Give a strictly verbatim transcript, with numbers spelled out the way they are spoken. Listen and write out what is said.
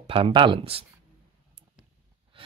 Pan balance.